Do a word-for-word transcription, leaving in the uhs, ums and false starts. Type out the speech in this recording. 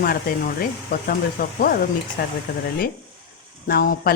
ಮಾಡ್ತೇವೆ ನೋಡಿರಿ. ಕೊತ್ತಂಬರಿ ಸೊಪ್ಪು ಅದು ಮಿಕ್ಸ್ ಆಗ್ಬೇಕು ಅದರಲ್ಲಿ. ನಾವು ಪಲ್ಯ.